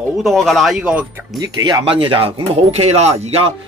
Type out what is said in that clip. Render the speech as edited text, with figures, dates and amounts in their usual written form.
好多㗎啦，呢個唔知幾廿蚊嘅咋，咁 OK 啦。而家。